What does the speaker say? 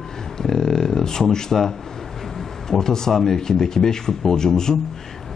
Sonuçta orta saha mevkindeki 5 futbolcumuzun